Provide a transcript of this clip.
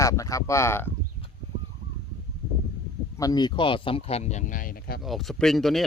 าพนะครับว่า มันมีข้อสำคัญอย่างไงนะครับ ออกสปริงตัวนี้